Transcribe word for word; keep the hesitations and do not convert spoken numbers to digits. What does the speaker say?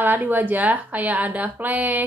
Di wajah kayak ada flek.